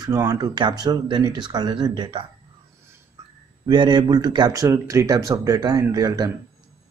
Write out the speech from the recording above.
If you want to capture, then it is called as a data. We are able to capture three types of data in real time.